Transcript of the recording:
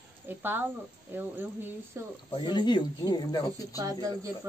E Paulo, eu vi isso. Rapaz, ele riu, dinheiro, negócio de Esse quadro dinheiro. dando dinheiro.